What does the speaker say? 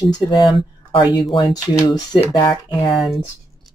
To them? Are you going to sit back and